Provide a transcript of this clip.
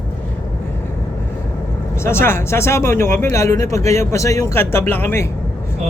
Sasama nyo kami, lalo na pag basta yung kantabla kami.